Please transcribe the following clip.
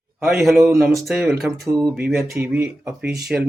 Hi, hello, నమస్తే. Welcome to BVR TV official.